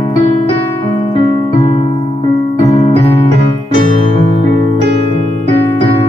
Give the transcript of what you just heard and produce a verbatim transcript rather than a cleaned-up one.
(no speech)